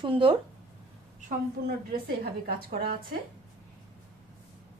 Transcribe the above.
সুন্দর, সম্পূর্ণ ড্রেসে এভাবে কাজ করা আছে।